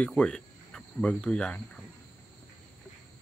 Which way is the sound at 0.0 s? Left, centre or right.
Centre.